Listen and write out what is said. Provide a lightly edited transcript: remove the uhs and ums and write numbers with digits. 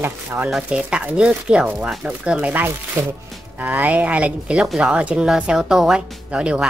Này, đó, nó chế tạo như kiểu động cơ máy bay. Đấy, hay là những cái lốc gió ở trên xe ô tô ấy, gió điều hòa.